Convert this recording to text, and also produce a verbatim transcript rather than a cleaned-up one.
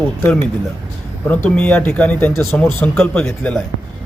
उत्तर मी दिलं, परंतु मी या ठिकाणी त्यांच्यासमोर संकल्प घेतलेला आहे.